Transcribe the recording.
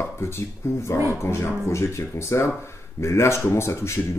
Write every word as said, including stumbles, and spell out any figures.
Petit coup, enfin, Oui. quand j'ai un projet qui me concerne. Mais là, je commence à toucher du